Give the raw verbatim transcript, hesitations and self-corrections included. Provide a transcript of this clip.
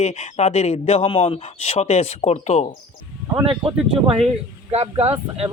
তাদের দেহমন সতেজ করত। অনেক ঐতিহ্যবাহী গাব গাছ।